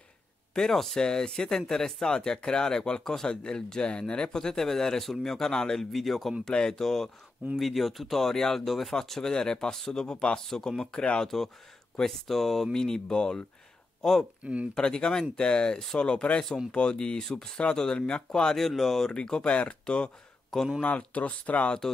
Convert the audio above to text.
Però se siete interessati a creare qualcosa del genere, potete vedere sul mio canale il video completo, un video tutorial dove faccio vedere passo dopo passo come ho creato questo mini bowl. Ho praticamente solo preso un po' di substrato del mio acquario e l'ho ricoperto con un altro strato.